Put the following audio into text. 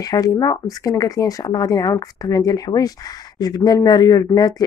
حليمة مسكينه قالت لي ان شاء الله غادي نعاونك في الطويان ديال الحوايج. جبدنا الماريو البنات.